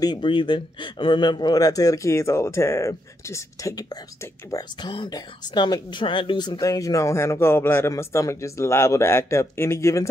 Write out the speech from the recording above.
Deep breathing. I remember what I tell the kids all the time. Just take your breaths, take your breaths, calm down. Stomach trying to do some things, you know, I don't have no gallbladder. My stomach just liable to act up any given time.